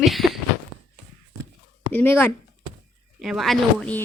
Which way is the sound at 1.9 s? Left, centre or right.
Centre.